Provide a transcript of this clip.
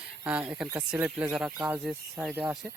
এখানকার ছেলেপেলে যারা কাজের সাইডে আসে।